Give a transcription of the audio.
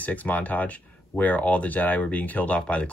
Montage where all the Jedi were being killed off by the